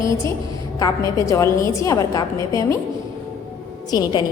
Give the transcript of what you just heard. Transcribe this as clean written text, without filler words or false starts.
নিয়েছি, কাপ মেপে জল নিয়েছি, আবার কাপ মেপে আমি চিনিটা নিয়ে।